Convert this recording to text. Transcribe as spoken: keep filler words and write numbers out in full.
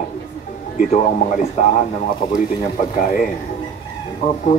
Ito ang mga listahan ng mga paborito niyang pagkain. Opo.